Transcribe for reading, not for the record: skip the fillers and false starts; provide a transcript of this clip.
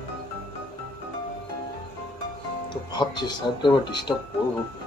তো ভাবছি স্যারকে আবার ডিস্টার্ব করবো।